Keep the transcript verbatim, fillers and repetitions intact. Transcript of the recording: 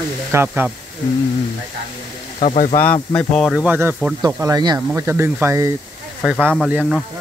ครับครับอืม ถ้าไฟฟ้าไม่พอหรือว่าถ้าฝนตกอะไรเงี้ยมันก็จะดึงไฟไฟฟ้ามาเลี้ยงเนาะ